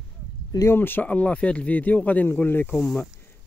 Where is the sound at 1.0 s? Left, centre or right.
Left.